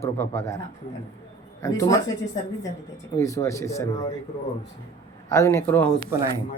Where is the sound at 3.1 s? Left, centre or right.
Centre.